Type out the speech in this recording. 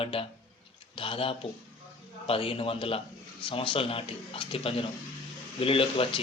దాదాపు 1500 సంవత్సరాల నాటి అస్థిపంజరం వెలుగులోకి వచ్చి.